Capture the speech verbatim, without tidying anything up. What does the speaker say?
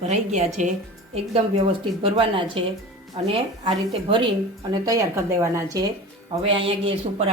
ભરાઈ ગયા છે, એકદમ વ્યવસ્થિત ભરવાના છે અને આ રીતે ભરીને અને તૈયાર કરી દેવાના છે. હવે અહીંયા ગેસ ઉપર.